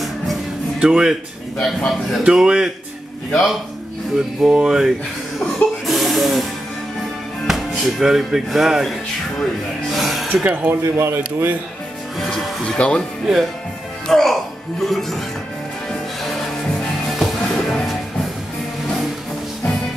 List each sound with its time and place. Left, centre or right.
0.7 s speech: centre
1.6 s speech: centre
2.2 s speech: centre
3.3 s speech: centre
4.4 s speech: centre
5.9 s music: centre
7.4 s speech: centre
9.8 s a sound: centre
10.3 s speech: right
12.3 s speech: centre
12.6 s speech: centre
14.0 s speech: centre
15.9 s music: centre